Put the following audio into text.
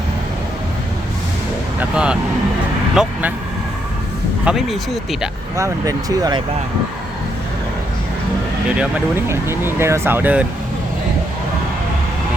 แล้วก็ นกนะ เขาไม่มีชื่อติดอะว่ามันเป็นชื่ออะไรบ้าง เดี๋ยวมาดูนี่นี่ไดโนเสาร์เดิน